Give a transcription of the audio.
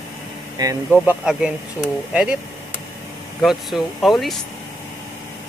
And go back again to edit, go to all list.